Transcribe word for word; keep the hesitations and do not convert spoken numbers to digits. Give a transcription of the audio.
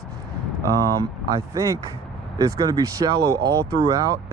Um, I think it's gonna be shallow all throughout.